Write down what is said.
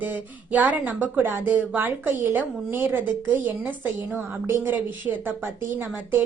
யாரை நம்பக்கூடாது, வாழ்க்கையில முன்னேறதுக்கு என்ன செய்யணும் அப்படிங்கிற விஷயத்தை பத்தி நம்ம